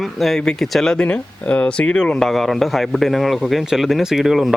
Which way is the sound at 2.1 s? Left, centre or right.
Centre.